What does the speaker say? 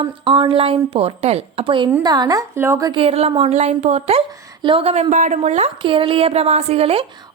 Online portal. അപ്പോൾ എന്താണ് ലോക കേരളം ഓൺലൈൻ പോർട്ടൽ? ലോകമെമ്പാടുമുള്ള കേരളീയ പ്രവാസികളെ